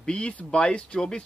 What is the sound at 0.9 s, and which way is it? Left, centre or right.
Speech, centre.